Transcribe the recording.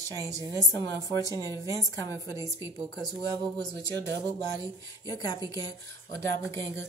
Changing. There's some unfortunate events coming for these people because whoever was with your double body, your copycat or doppelganger.